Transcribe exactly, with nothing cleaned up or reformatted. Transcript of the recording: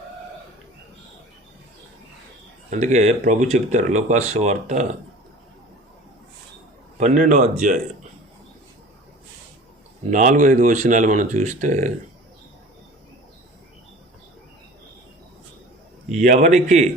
అందుకే ప్రభు చెప్తారు, లూకా సువార్త పన్నెండవ అధ్యాయం నాలుగు ఐదు వచనాలు మనం చూస్తే, ఎవరికి